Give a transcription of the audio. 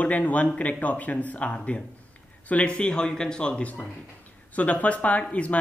Than one correct options are there. So let's see how you can solve this one. So the first part is my